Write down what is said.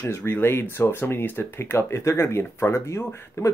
Is relayed, so if somebody needs to pick up, if they're going to be in front of you, they might